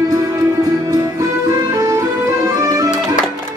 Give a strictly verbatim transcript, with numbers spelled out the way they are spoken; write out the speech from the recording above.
(no speech)